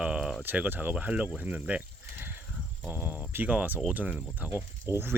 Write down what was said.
제거 작업을 하려고 했는데 비가 와서 오전에는 못하고 오후에.